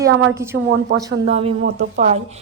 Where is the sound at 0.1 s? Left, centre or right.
Right.